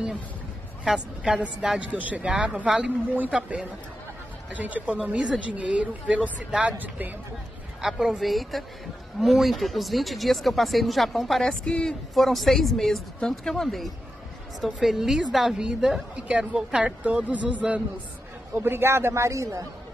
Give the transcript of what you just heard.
Cada cidade que eu chegava, vale muito a pena. A gente economiza dinheiro, velocidade de tempo, aproveita muito. Os 20 dias que eu passei no Japão parece que foram 6 meses, do tanto que eu andei. Estou feliz da vida e quero voltar todos os anos. Obrigada, Marina.